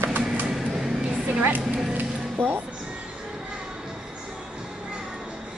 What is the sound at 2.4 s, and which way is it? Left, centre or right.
Music, right.